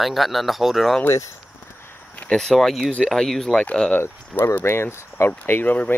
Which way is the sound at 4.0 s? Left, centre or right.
Left.